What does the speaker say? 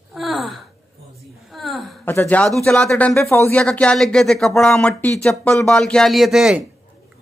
अच्छा, जादू चलाते टाइम पे फौजिया का क्या लिख गए थे? कपड़ा, मट्टी, चप्पल, बाल क्या लिए थे?